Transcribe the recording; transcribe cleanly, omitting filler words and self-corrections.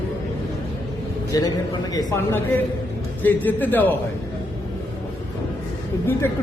Genevieve পান্নাকে যে যেতে দেওয়া হয়। তো দুইটা একটু।